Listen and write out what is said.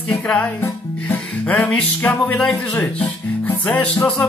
Kraj. Miszka, mówię, daj ty żyć. Chcesz to sobie.